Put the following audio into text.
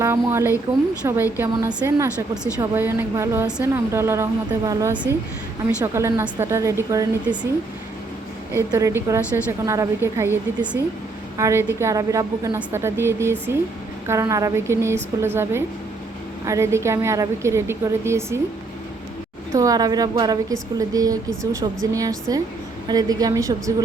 আসসালামু আলাইকুম, সবাই কেমন আছেন? আশা করছি সবাই অনেক ভালো আছেন। আমরা আল্লাহর রহমতে ভালো আছি। আমি সকালের নাস্তাটা রেডি করে নিতেছি। এই তো রেডি করা শেষ, এখন আরবিকে খাইয়ে দিতেছি। আর এদিকে আরবির আব্বুকে নাস্তাটা দিয়ে দিয়েছি, কারণ আরবিকে নিয়ে স্কুলে যাবে। আর এদিকে আমি আরবিকে রেডি করে দিয়েছি। তো আরবির আব্বু আরবিকে স্কুলে দিয়ে কিছু সবজি নিয়ে আসছে। আর এদিকে আমি সবজিগুলো